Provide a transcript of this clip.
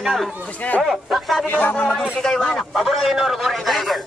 O, magsabi kayu kung ano bigay anak. Pabor ino, rugo reng kaya.